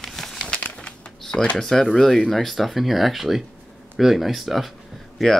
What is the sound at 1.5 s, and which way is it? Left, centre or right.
Speech, centre.